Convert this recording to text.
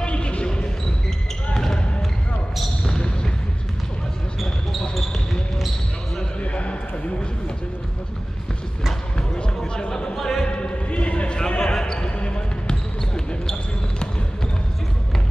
Nie mówię, że wy macie, nie wszyscy. Bo jeżeli wiesz, ja to nie mają.